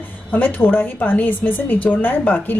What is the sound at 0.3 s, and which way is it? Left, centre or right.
A woman's voice, left.